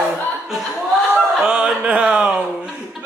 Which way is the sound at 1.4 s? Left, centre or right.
Centre.